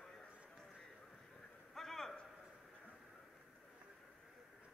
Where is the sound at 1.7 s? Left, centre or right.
Centre.